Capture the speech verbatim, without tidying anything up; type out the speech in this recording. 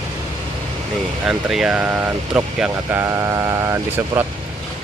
Nih antrian truk yang akan disemprot.